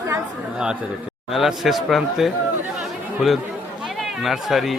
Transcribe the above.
আচ্ছা আচ্ছা। মেলার শেষ প্রান্তে ফুলের নার্সারি।